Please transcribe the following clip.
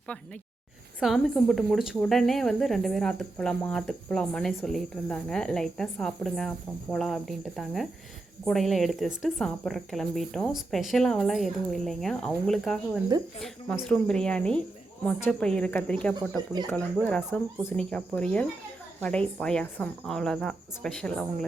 சாமி கும்பிட்டு முடிச்ச உடனே வந்து ரெண்டு பேரும் ஆற்றுக்கு போகலாமா ஆற்றுக்கு போகலாமான்னே சொல்லிகிட்டு இருந்தாங்க. லைட்டாக சாப்பிடுங்க அப்புறம் போகலாம் அப்படின்ட்டு தாங்க கூடையில் எடுத்து வச்சுட்டு சாப்பிட்ற கிளம்பிட்டோம். ஸ்பெஷலாகலாம் எதுவும் இல்லைங்க. அவங்களுக்காக வந்து மஷ்ரூம் பிரியாணி, மொச்சப்பயிறு கத்திரிக்காய் போட்ட புளிக்குழம்பு, ரசம், பூசணிக்காய் பொரியல், வடை, பாயாசம், அவ்வளோதான் ஸ்பெஷல் அவங்களுக்கு.